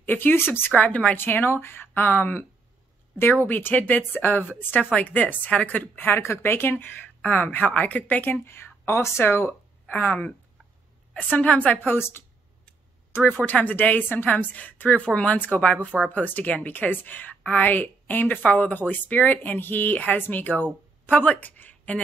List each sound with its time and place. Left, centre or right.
0.0 s speech: left
0.7 s speech: left
1.1 s speech: left
3.4 s a woman's voice: left
6.0 s speech: left
7.2 s a woman's voice: left
8.5 s speech: left
9.8 s a woman's voice: left
11.8 s a woman's voice: left